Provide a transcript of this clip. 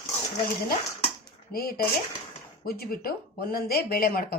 ಇವಾಗ ಇದನ್ನು ನೀಟಾಗಿ ಉಜ್ಜಿಬಿಟ್ಟು ಒಂದೊಂದೇ ಬೇಳೆ ಮಾಡ್ಕೋಬೇಕು.